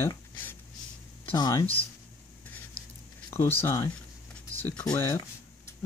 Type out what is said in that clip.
Times cosine square.